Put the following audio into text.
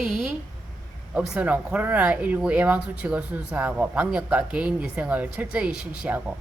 저희 업소는 코로나19 예방수칙을 준수하고 방역과 개인위생을 철저히 실시하고.